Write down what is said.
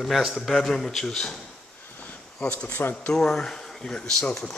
The master bedroom, which is off the front door. You got yourself a